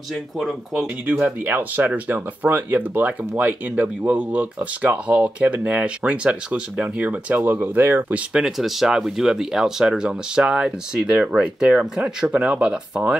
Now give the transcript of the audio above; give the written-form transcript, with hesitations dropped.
In, quote unquote, and you do have the Outsiders down the front. You have the black and white NWO look of Scott Hall, Kevin Nash, ringside exclusive down here, Mattel logo there. If we spin it to the side, we do have the Outsiders on the side. You can see there right there. I'm kind of tripping out by the font.